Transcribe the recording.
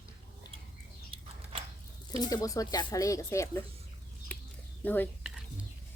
ถึงจะบ่สดจากทะเลก็แซ่บเด้อ เนย